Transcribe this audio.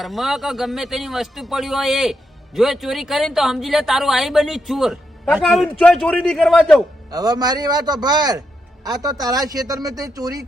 ઘરમાં કે ગમે તેની વસ્તુ પડી હોય એ જો એ ચોરી કરે ને તો સમજી લે તારું આઈ બન્યું ચોર. કાકા, આવી ચોય ચોરી નહીં કરવા જાઉં. હવે મારી વાત સાંભળ, આ તો તારા ખેતરમાં તે ચોરી.